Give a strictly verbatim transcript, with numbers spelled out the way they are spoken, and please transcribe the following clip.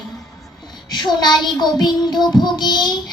সোনালি গোবিন্দ ভোগে।